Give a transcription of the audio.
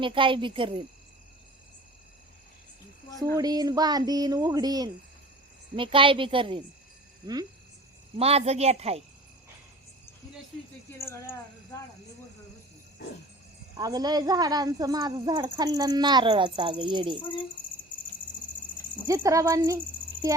मी काय बी करीन, सोडीन, बांधीन, उघडीन, मी काय बी करीन. हं? माझं गेट आहे. अगं लय झाडांचं, माझं झाड खाल्लं नारळाचं. अगं येडे, जित्राबांनी.